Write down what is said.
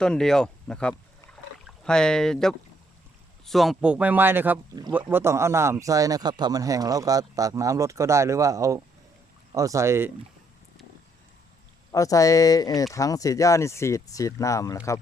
ต้นเดียวนะครับ ให้ ช่วงปลูกใหม่ๆนะครับบ่ต้องเอาน้ำใส่นะครับถ้ามันแห้งเราก็ตักน้ำรดก็ได้หรือว่าเอาใส่ ถังฉีดยานี่ฉีดน้ำนะครับ